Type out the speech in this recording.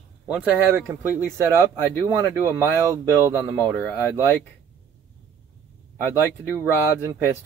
Once I have it completely set up, I do want to do a mild build on the motor. I'd like to do rods and pistons.